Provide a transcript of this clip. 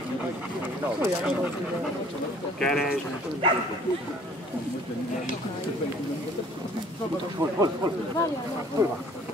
Keresd! Hol van?